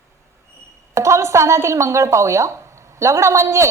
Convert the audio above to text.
प्रथम स्थानातील मंगळ पाहूया. लग्न म्हणजे.